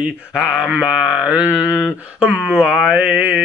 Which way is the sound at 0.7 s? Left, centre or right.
Centre.